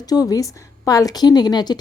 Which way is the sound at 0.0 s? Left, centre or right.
Centre.